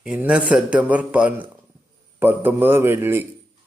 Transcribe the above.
ഇന്ന് സെപ്റ്റംബർ 19 വെള്ളി.